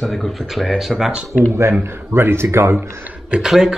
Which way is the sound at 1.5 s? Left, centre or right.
Right.